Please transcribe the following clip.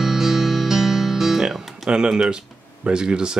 Yeah, and then there's basically the